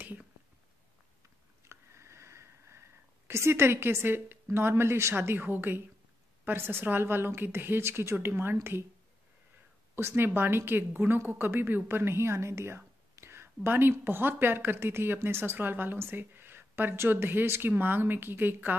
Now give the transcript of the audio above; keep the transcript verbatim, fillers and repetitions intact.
थी। किसी तरीके से नॉर्मली शादी हो गई, पर ससुराल वालों की दहेज की जो डिमांड थी उसने बानी के गुणों को कभी भी ऊपर नहीं आने दिया। बानी बहुत प्यार करती थी अपने ससुराल वालों से, पर जो दहेज की मांग में की गई।